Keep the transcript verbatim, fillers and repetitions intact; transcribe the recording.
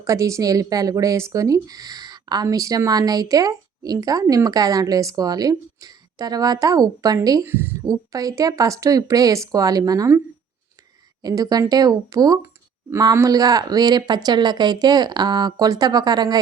తీసిన ఎల్లిపాయలు కూడా వేసుకొని ఆ మిశ్రమాన్ని అయితే ఇంకా నిమ్మకాయ దాంట్లో వేసుకోవాలి. తర్వాత ఉప్పు అండి. ఉప్పు అయితే ఫస్ట్ ఇప్పుడే వేసుకోవాలి మనం, ఎందుకంటే ఉప్పు మామూలుగా వేరే పచ్చళ్ళకైతే కొలత ప్రకారంగా.